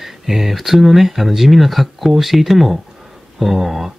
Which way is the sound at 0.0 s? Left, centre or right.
Centre.